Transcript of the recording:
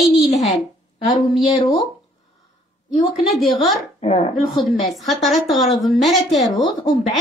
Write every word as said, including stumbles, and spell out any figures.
Ayen yelhan ɣer umyaru, iwakken ad iɣer lxedma-s, xaṭer ad teɣreḍ mi ara taruḍ, umbeɛd.